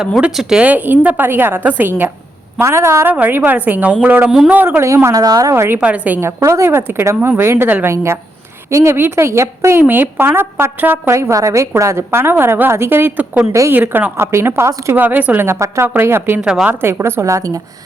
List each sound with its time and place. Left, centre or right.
0.3 s a woman's voice: centre; by 2.0 s right
2.6 s a woman's voice: right
3.1 s a woman's voice: right
5.1 s a woman's voice: right
7.9 s a woman's voice: right
9.8 s a woman's voice: right
11.1 s a woman's voice: right
13.5 s a woman's voice: right
13.7 s a woman's voice: right
14.9 s a woman's voice: right
15.4 s a woman's voice: right
16.4 s a man's voice: centre
16.8 s a woman's voice: right